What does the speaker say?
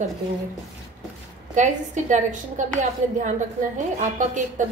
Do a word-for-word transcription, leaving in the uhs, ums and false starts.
कर देंगे। गाइस इसकी डायरेक्शन का भी आपने ध्यान रखना है, आपका केक तभी।